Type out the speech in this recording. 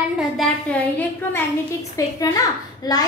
And that electromagnetic spectra na.